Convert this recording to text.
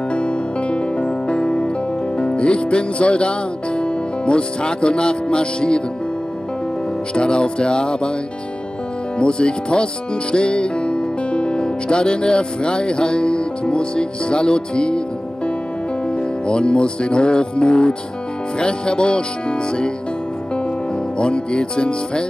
Ich bin Soldat, muss Tag und Nacht marschieren. Statt auf der Arbeit muss ich Posten stehen. Statt in der Freiheit muss ich salutieren und muss den Hochmut frecher Burschen sehen. Und geht's ins Feld.